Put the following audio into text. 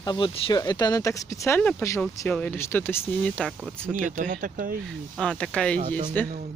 А вот еще, это она так специально пожелтела или что-то с ней не так? Вот с вот этой? Нет, Она такая и есть. А, такая и есть, да?